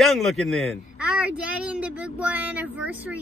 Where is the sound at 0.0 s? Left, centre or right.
Centre.